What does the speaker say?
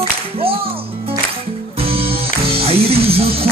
Hai riso.